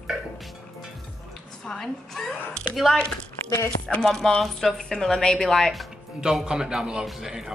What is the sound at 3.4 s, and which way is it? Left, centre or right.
Speech, left.